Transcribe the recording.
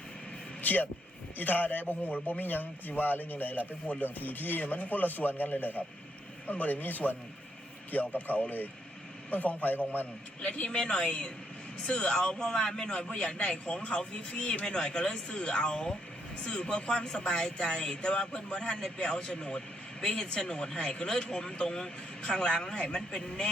เครียดอีท่าใดบ่ฮู้บ่มีหยังสิว่าหรือจั่งใดล่ะ ไปพูดเรื่องที่ ที่มันคนละส่วนกันเลยแหละครับ มันบ่ได้มีส่วนเกี่ยวกับเขาเลย มันของไผของมัน และที่แม่หน่อยซื้อเอา เพราะว่าแม่หน่อยบ่อยากได้ของเขาฟรีๆ แม่หน่อยก็เลยซื้อเอา ซื้อเพื่อความสบายใจ แต่ว่าเพิ่นบ่ทันได้ไปเอาโฉนด ไปเฮ็ดโฉนดให้ ก็เลยถมตรงข้างหลังให้มันเป็นแน